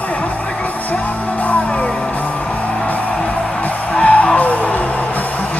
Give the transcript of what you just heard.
Having a good time tonight?